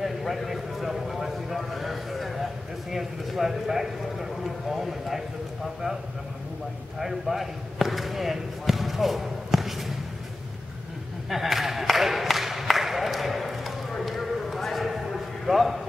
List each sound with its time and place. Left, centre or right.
0.0 s a man's voice: centre
7.0 s speech: centre
11.2 s a sound: centre